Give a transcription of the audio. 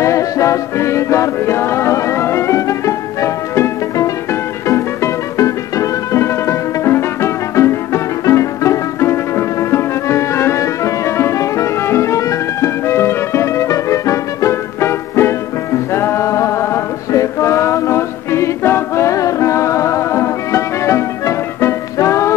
Μέσα στην καρδιά. Σαν σε χάνω στην ταβέρνα.